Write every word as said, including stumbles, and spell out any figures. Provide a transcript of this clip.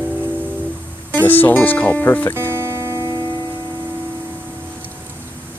The song is called Perfect.